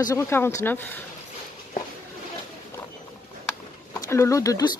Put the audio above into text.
0,49 le lot de 12.